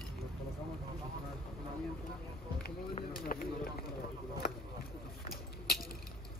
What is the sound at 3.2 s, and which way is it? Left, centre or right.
Run, left.